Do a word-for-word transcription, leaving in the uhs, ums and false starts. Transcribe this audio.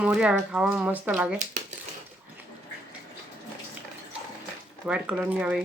મોરી આવે, ખાવામાં મસ્ત લાગે. વ્હાઈટ કલરની આવે.